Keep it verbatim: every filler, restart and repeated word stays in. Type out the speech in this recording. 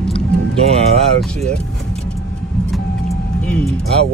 Doing a lot of shit. Mm. I